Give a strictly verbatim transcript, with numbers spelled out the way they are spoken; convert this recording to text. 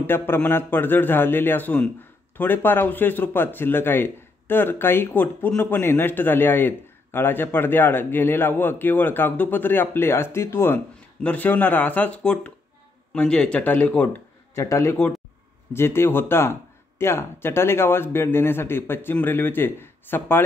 मोठ्या प्रमाणात पडझड झालेली असून थोडेफार अवशेष रूपात शिल्लक आहे, तर काही कोट पूर्णपणे नष्ट झाले आहेत. काळाच्या पडद्याआड गेलेला व केवळ कागदोपत्री आपले अस्तित्व दर्शवणारा असाच कोट म्हणजे चटाले कोट. चटाले कोट जेथे होता त्या चटाले गावास भेट देण्यासाठी पश्चिम रेल्वेचे सफाळे.